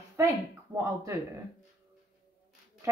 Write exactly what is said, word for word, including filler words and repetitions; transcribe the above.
I think what I'll do,